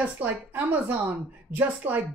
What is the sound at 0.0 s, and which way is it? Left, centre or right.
Speech, right.